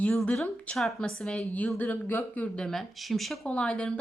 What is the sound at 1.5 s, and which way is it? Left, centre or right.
Speech, left.